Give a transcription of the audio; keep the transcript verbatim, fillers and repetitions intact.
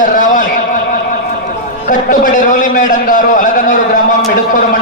రావాలి. కట్టుబడి రోలి మేడం గారు, అలగనూరు గ్రామం, మిడుతూరు.